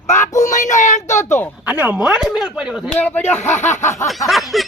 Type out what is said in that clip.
બાપુ મહિનો એણતો તો. અને અમારે મેળ પડ્યો છે. મેળ પડ્યો.